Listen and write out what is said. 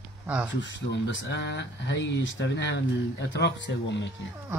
شوف شلون، بس أنا هي اشتريناها الأتراك سووا ماكينة.